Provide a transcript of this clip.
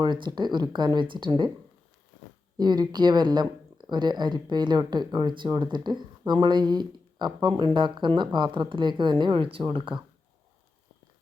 ഒഴിച്ചിട്ട് ഉരുക്കാൻ വെച്ചിട്ടുണ്ട്. ഈ ഉരുക്കിയ വെല്ലം ഒരു അരിപ്പയിലോട്ട് ഒഴിച്ചു കൊടുത്തിട്ട് നമ്മൾ ഈ അപ്പം ഉണ്ടാക്കുന്ന പാത്രത്തിലേക്ക് തന്നെ ഒഴിച്ചു കൊടുക്കാം.